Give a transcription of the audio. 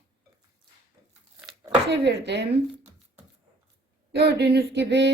Çevirdim. Gördüğünüz gibi.